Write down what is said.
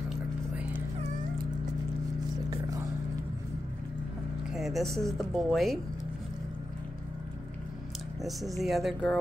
Boy. It's a girl. Okay, this is the boy. This is the other girl.